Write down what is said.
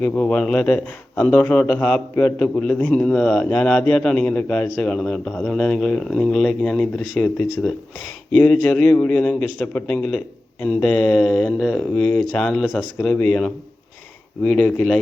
ഇപ്പോൾ വളരെ സന്തോഷമായിട്ട് ഹാപ്പിയായിട്ട് പുല്ല് തിന്നുന്നതാണ്. ഞാൻ ആദ്യമായിട്ടാണ് ഇങ്ങനെ ഒരു കാഴ്ച കാണുന്നത് കേട്ടോ. അതുകൊണ്ടാണ് നിങ്ങളിലേക്ക് ഞാൻ ഈ ദൃശ്യം എത്തിച്ചത്. ഈ ഒരു ചെറിയ വീഡിയോ നിങ്ങൾക്ക് ഇഷ്ടപ്പെട്ടെങ്കിൽ എന്റെ ചാനൽ സബ്സ്ക്രൈബ് ചെയ്യണം, വീഡിയോയ്ക്ക് ലൈക്ക്.